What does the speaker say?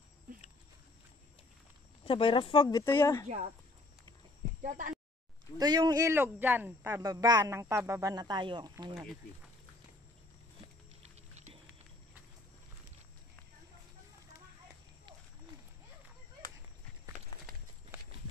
Sabay rafag bito ya. Ito yung ilog dyan. Pababa ng pababa na tayo ngayon.